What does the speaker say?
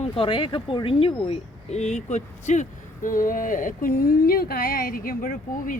കുറേയൊക്കെ പൊഴിഞ്ഞു പോയി. ഈ കൊച്ചു കുഞ്ഞു കായായിരിക്കുമ്പോൾ പൂ.